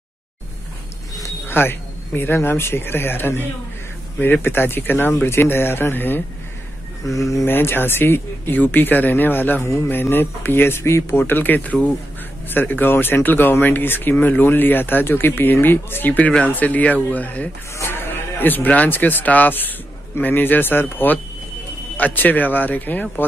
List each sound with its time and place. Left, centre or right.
1.5 s speech: left
7.4 s speech: left
17.7 s speech: left